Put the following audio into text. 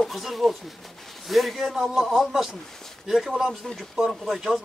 Қызыр болсын. Берген Алла алмасын. Екі баламыздың жұптарын Құдай жаз.